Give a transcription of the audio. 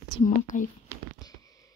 Тима, кайф.